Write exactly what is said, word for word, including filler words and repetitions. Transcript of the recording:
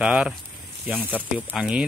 Besar yang tertiup angin.